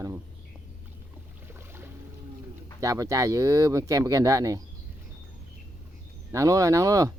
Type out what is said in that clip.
จ้าประจ้าเยอะเป็นแกมไปแกนดะนี่ นั่งลงเลยนั่งลงเลย